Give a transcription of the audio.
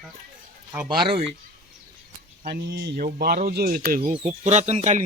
हा बारव आहे आणि ह्यो बारव जो येतोय हो खूप पुरातनकालीन.